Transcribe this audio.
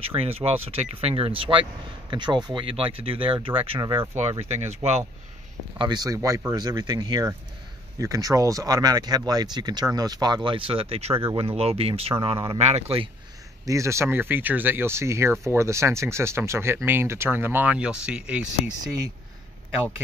Screen as well, so take your finger and swipe, control for what you'd like to do there, direction of airflow, everything as well. Obviously wiper is everything here. Your controls, automatic headlights, you can turn those fog lights so that they trigger when the low beams turn on automatically. These are some of your features that you'll see here for the sensing system. So hit main to turn them on. You'll see ACC, LK.